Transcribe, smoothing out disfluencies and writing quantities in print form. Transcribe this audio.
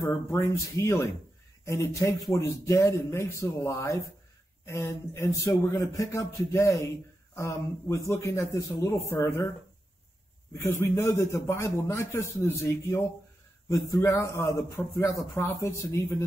Brings healing, and it takes what is dead and makes it alive. And so we're going to pick up today with looking at this a little further, because we know that the Bible, not just in Ezekiel, but throughout the prophets and even